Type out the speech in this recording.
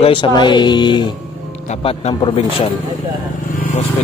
Guys, sa may tapat ng provincial hospital.